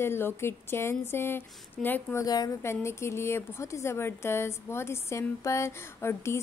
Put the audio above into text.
Locket chains हैं नेक वगैरह में पहनने के लिए, बहुत ही ज़बरदस्त, बहुत ही सिंपल और।